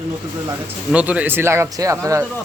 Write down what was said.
নতুন করে লাগাচ্ছে। নতুন এসি লাগাচ্ছে আপনারা।